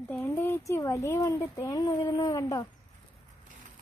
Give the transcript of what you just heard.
തേണ്ട ചേച്ചി, വലിയ വണ്ട് തേൻ നുകരുന്നത് കണ്ടോ?